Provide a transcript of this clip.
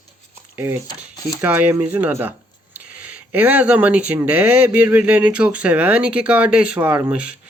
Evet, hikayemizin adı. Evvel zaman içinde birbirlerini çok seven iki kardeş varmış.